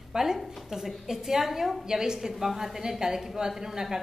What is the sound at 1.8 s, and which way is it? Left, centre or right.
A woman's voice, centre.